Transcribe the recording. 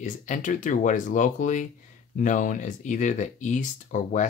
Is entered through what is locally known as either the east or west.